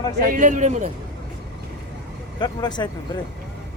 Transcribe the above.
ಇಳದ್ ಬಿಡ ಬಿಡ. ಕಟ್ ಮಾಡಕ್ ಸಾಯ್ತು ಬರೀ.